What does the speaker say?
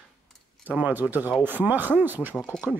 Da mal so drauf machen. Das muss ich mal gucken.